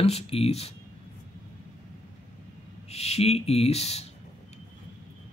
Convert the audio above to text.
Is she is.